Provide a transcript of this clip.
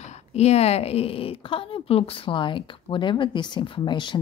Yeah, it kind of looks like whatever this information